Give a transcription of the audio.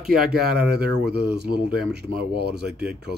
Lucky I got out of there with as little damage to my wallet as I did, because